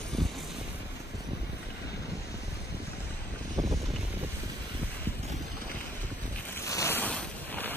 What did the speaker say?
(no speech)